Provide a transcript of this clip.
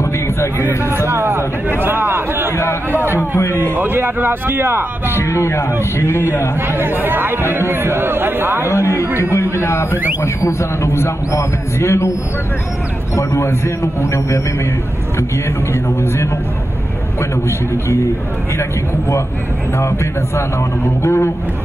Ila kiukweli Ongea, tunasikia. Sheria kabisa. Jamani, kiukweli mimi napenda kuwashukuru sana ndugu zangu kwa mapenzi yenu, kwa dua zenu, kuniombea mimi ndugu yenu kijana mwenzenu kwenda kushiriki, ila kikubwa nawapenda sana wana Morogoro.